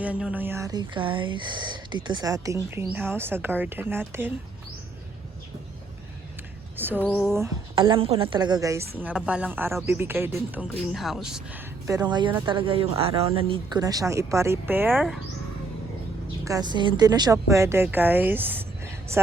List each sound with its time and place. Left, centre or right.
0.0 s speech: centre
6.7 s speech: centre
11.9 s speech: centre
16.4 s speech: centre